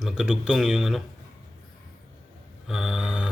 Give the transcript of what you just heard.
Magkadugtong yung ano.